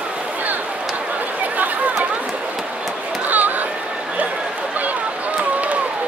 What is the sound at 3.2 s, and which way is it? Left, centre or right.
Chatter, right.